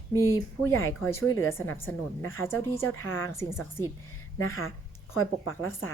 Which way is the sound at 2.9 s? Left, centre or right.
Left.